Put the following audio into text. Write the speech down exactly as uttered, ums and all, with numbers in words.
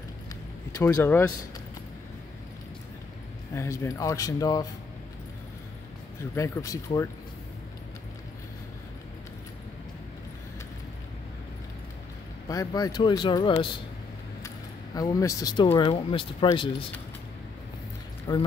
A Toys R Us and has been auctioned off through bankruptcy court. Bye bye Toys R Us. I will miss the store. I won't miss the prices. I remember.